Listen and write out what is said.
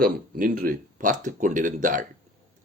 நின்று பார்த்து கொண்டிருந்தாள்.